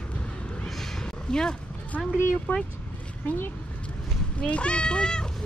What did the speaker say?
Yeah, hungry you Poch? Are you waiting for?